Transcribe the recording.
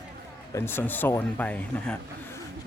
เป็นโซนๆไปนะฮะ